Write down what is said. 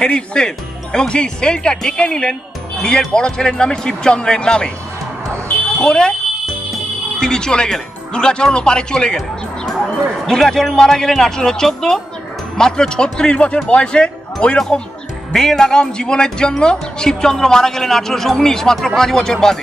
Sheriff sell, এবং সেই সেলটা ডেকে নিলেন নিজের বড় ছেলের নামে, শিবচন্দ্রের নামে করে তিনি চলে গেলেন। দুর্গাচরণ ওপারে চলে গেলেন। দুর্গাচরণ মারা গেলেন 1814, মাত্র 36 বছর বয়সে। ওই রকম বেলাগাম জীবনের জন্য শিবচন্দ্র মারা গেলেন 1819, মাত্র 5 বছর বাদে।